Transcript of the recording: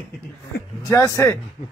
जैसे।